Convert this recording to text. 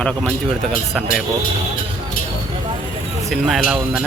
మరొక మంచి వీడియోతో కలుస్తాను రేపు. సినిమా ఎలా ఉందని.